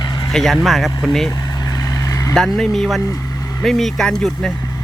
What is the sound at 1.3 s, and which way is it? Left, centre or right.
Vehicle, left.